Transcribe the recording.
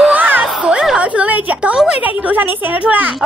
哇，所有老鼠的位置都会在地图上面显示出来。